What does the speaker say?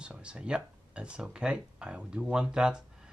So I say, yep, that's okay. I do want that.